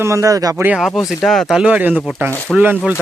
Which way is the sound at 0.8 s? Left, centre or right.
Centre.